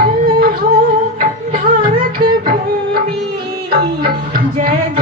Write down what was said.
हो भारत भूमि, जय।